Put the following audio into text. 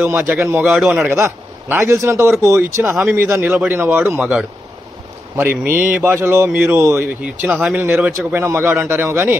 మా జగన్ మొగాడు అన్నాడు కదా. నాకు తెలిసినంత వరకు ఇచ్చిన హామీ మీద నిలబడిన వాడు మగాడు. మరి మీ భాషలో మీరు ఇచ్చిన హామీలు నెరవేర్చకపోయినా మగాడు అంటారేమో కానీ.